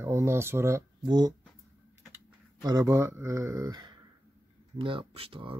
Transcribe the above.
Ondan sonra bu araba ne yapmıştı abi?